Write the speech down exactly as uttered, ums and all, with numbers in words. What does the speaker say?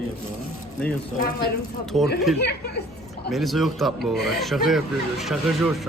Ne yiyorsun? Ben varım tatlı. Torpil. Melisa yok tatlı olarak. Şaka yapıyor. Şakacı o şu.